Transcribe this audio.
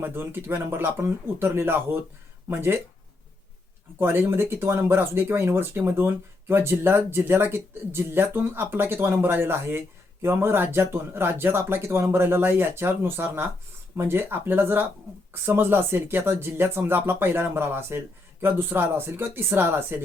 मधून कितव्या नंबरला आपण उतरलेलो आहोत, म्हणजे कॉलेजमध्ये कितवा नंबर असू दे किंवा युनिव्हर्सिटीमधून किंवा जिल्ह्यातून आपला कितवा नंबर आलेला आहे किंवा मग राज्यात आपला कितवा नंबर आलेला आहे, याच्यानुसार ना म्हणजे आपल्याला जर समजलं असेल की आता जिल्ह्यात समजा आपला पहिला नंबर आला असेल किंवा दुसरा आला असेल किंवा तिसरा आला असेल.